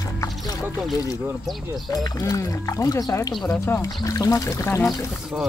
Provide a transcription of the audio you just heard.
그냥 깎으면 되지. 그거는 봉지에 쌓였던 봉지에 쌓였던 거라서 정말 깨끗하네.